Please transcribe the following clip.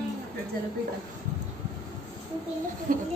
జలపీట.